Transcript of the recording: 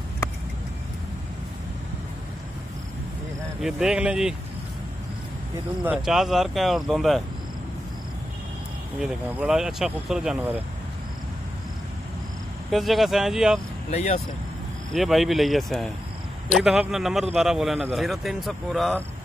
ये देख लें जी, ये 50,000 का है और दोंदा है। ये देखें, बड़ा अच्छा खूबसूरत जानवर है। किस जगह से आए जी आप? लैया से। ये भाई भी लैया से आए हैं। एक दफ़ा अपना नंबर दोबारा बोले ना ज़रा। 0300 पूरा।